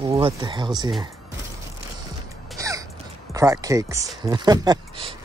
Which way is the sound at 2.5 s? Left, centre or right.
Centre.